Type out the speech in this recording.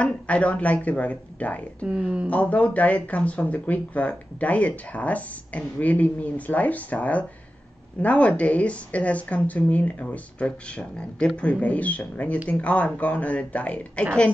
One, I don't like the word diet. Although diet comes from the Greek word dietas and really means lifestyle, nowadays it has come to mean a restriction and deprivation. When you think, oh, I'm going on a diet, I can't